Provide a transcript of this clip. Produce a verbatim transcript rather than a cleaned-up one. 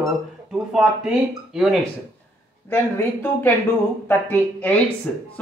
two forty units. Then Ritu can do thirty-eight. So